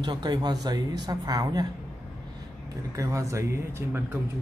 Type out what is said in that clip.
Cho cây hoa giấy xác pháo nhá. Cái cây hoa giấy trên ban công chúng.